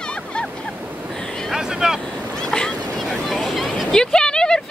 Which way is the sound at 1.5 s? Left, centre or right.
Centre.